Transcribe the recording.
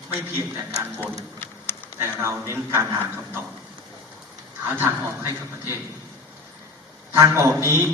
ไม่เพียงแต่การบ่น แต่เราเน้นการหาคำตอบ หาทางออกให้กับประเทศ ทางออกนี้